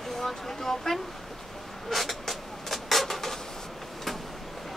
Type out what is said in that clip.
Do you want me to open?